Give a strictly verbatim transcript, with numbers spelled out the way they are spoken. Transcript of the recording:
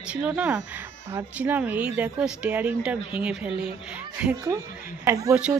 ছিল না, ভাবছিলাম এই দেখো স্টিয়ারিংটা ভেঙে ফেলে। দেখো এক বছর।